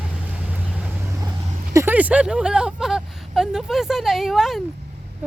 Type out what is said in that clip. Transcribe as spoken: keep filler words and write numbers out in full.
Yung isa na wala pa. Ano pa sa naiwan?